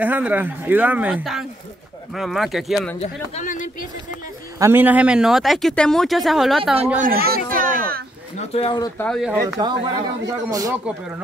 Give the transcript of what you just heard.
Alejandra, ayúdame. Mamá, que aquí andan ya. Pero cama, no empiece a hacerla así. A mí no se me nota, es que usted mucho se ajolota, don Johnny. No estoy ajolotado y ajolotado fuera que me como loco, pero no.